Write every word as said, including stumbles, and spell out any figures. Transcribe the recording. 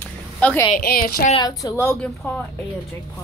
Okay, and shout out to Logan Paul and Jake Paul.